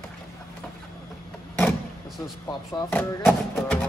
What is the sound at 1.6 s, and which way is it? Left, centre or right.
Vehicle, centre.